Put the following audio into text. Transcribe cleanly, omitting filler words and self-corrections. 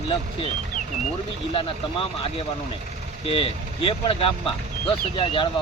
લક છે કે મોરબી જિલ્લાના તમામ આગેવાનોને કે જે પણ ગામમાં 10,000 ઝાડવા.